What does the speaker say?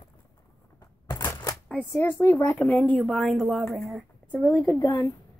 I seriously recommend you buying the Lawbringer. It's a really good gun.